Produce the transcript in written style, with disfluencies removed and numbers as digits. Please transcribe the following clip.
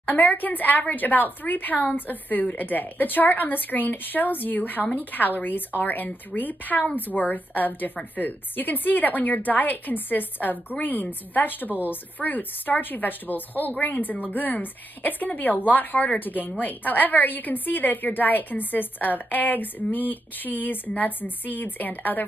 Americans average about 3 pounds of food a day. The chart on the screen shows you how many calories are in 3 pounds worth of different foods. You can see that when your diet consists of greens, vegetables, fruits, starchy vegetables, whole grains, and legumes, it's going to be a lot harder to gain weight. However, you can see that if your diet consists of eggs, meat, cheese, nuts and seeds, and other